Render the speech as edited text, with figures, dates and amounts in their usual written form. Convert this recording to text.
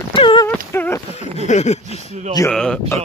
Yeah.